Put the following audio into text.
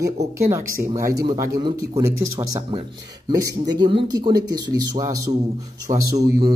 Gen okenn aksè. Mwen al di mwen pa gen moun ki konekte sou WhatsApp mwen. Men si m te gen moun ki konekte sou li, swa sou yon.